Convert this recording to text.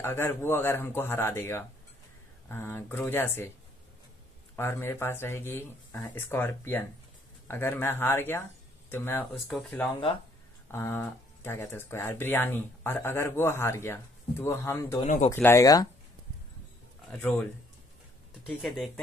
अगर वो हमको हरा देगा ग्रोजा से, और मेरे पास रहेगी स्कॉर्पियन, अगर मैं हार गया तो मैं उसको खिलाऊंगा क्या कहते हैं उसको यार, बिरयानी। और अगर वो हार गया तो वो हम दोनों को खिलाएगा रोल। तो ठीक है, देखते हैं।